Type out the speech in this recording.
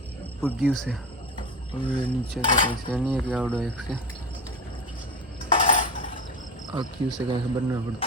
ઉપર ગયું છે. હવે નીચે તો કઈ છે નહીં, એક આવડો એક છે. આ કયું છે કાંઈ ખબર ના પડતી.